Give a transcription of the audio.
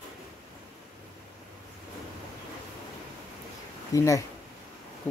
Ki neh.